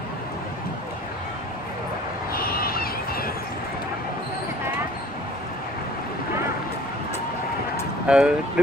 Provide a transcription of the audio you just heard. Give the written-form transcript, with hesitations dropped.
Ừ.